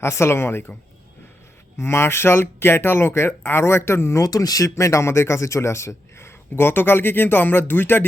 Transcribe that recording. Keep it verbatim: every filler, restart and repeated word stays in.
আসসালামু আলাইকুম। মার্শাল ক্যাটালগের আরও একটা নতুন শিপমেন্ট আমাদের কাছে চলে আসে। গতকালকে কিন্তু আমরা দুইটা।